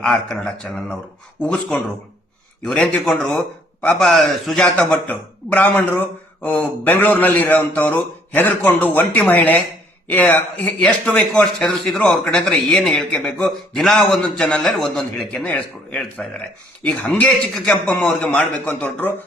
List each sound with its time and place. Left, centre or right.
0.0 s a man's voice: centre
11.6 s a man's voice: centre
15.4 s a man's voice: centre